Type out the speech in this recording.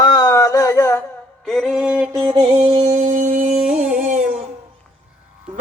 ಕಿರೀಟಿನೀಂ.